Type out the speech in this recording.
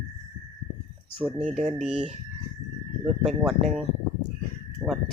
สูตรนี้เดินดี หลุดไปงวดหนึ่ง งวด